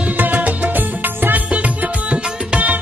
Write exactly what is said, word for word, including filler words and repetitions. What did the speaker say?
(no speech)